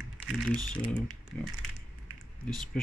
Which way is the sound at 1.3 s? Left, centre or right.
Left.